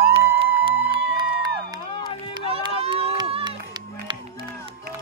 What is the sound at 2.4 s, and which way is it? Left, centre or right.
Run, right.